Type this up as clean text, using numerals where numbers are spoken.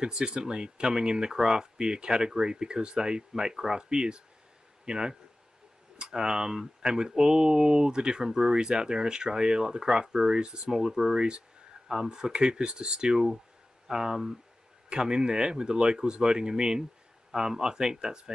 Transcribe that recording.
Consistently coming in the craft beer category because they make craft beers, you know. And with all the different breweries out there in Australia, like the craft breweries, the smaller breweries, for Coopahs to still come in there with the locals voting them in, I think that's